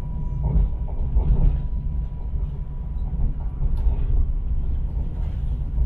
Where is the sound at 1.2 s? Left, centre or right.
Left.